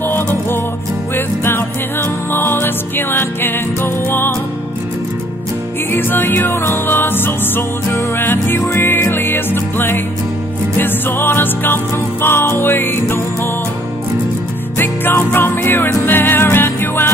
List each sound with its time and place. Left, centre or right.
0.0 s music: left
5.9 s music: left
14.8 s music: left